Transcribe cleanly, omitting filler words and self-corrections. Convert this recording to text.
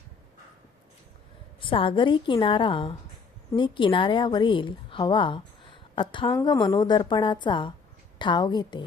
सागरी किनारा नि किनाऱ्यावरील हवा अथांग मनोदर्पणाचा ठाव घेते.